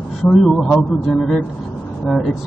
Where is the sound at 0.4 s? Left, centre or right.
Centre.